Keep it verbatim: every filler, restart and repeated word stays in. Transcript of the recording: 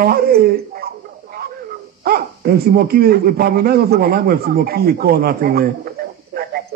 Ah, M C Moki, e pa me no se wala M C Moki e ko na tene.